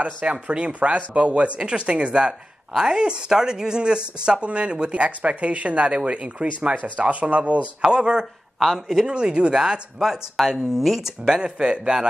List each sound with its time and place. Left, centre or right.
0.0 s speech: right
7.8 s speech: right
8.5 s speech: centre
9.0 s speech: right
10.0 s speech: centre
11.4 s speech: right